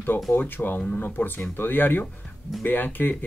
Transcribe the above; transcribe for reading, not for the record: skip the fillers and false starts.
8 a un 1% diario. Vean que